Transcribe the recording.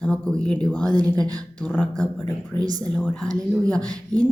നമുക്ക് വേണ്ടി വാതിലുകൾ തുറക്കപ്പെടും. Praise the Lord. Hallelujah.